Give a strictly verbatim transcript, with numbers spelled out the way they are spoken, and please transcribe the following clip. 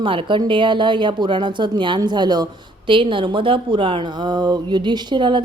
मार्कंडेयाला या पुराणाचं ज्ञान झालं ते नर्मदा पुराण युधिष्ठिराला.